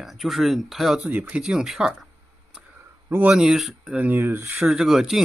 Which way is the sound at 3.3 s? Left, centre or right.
Centre.